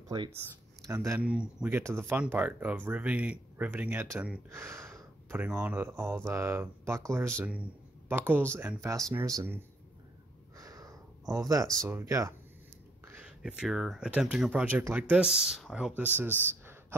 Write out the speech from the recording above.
Plates. And then we get to the fun part of riveting it and putting on all the bucklers and buckles and fasteners and all of that. So yeah, if you're attempting a project like this, I hope this is